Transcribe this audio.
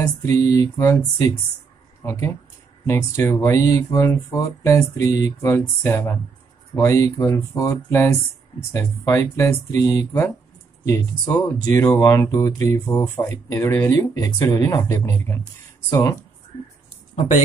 3 equal 6. Okay, next y equal 4 plus 3 equal 7, y equal 4 plus 5 plus 3 equal 8. So 0 1 2 3 4 5 இதோட value, x ஓட value நான் apply பண்ணியிருக்கேன். So அப்போ.